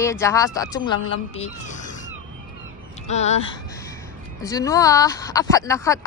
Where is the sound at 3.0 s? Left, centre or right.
Centre.